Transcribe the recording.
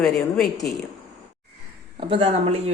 വരെ ഒന്ന് വെയിറ്റ് ചെയ്യും. അപ്പോൾ ഇതാ നമ്മൾ ഈ